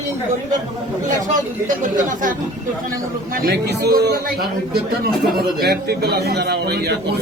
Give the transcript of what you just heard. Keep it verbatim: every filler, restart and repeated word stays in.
গরিবের সহযোগিতা করতে না স্যার, দোষণামূলক মানে কিছু তার উদ্যোগটা নষ্ট করে দেয়। ব্যাড পিপল আছে যারা ওরা ইয়া করে।